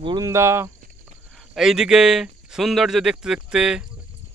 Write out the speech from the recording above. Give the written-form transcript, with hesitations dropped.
বরুন্দা এইদিকে সৌন্দর্য দেখতে দেখতে।